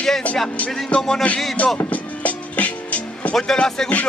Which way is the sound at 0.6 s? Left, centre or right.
Left.